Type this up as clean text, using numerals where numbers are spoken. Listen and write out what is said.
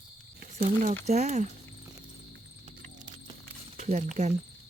สองดอกจ้า เพื่อนกัน